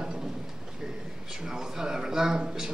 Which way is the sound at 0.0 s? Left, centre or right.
Centre.